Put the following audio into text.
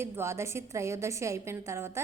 ద్వాదశి, త్రయోదశి అయిపోయిన తర్వాత.